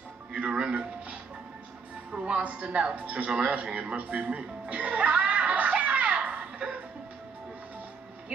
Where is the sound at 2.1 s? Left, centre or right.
Right.